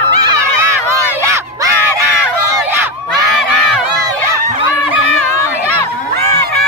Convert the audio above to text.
Marahuyo! Marahuyo! Marahuyo! Marahuyo!